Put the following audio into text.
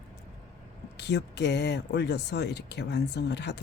귀엽게 올려서 이렇게 완성을 하도록.